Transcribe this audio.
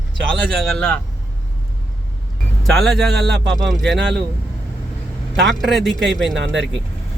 చాలా జాగాల్లో పాపం జనాలు ట్రాక్టరే దిక్కు అయిపోయింది అందరికీ.